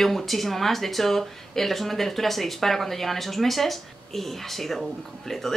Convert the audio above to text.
Leo muchísimo más, de hecho el resumen de lectura se dispara cuando llegan esos meses y ha sido un completo.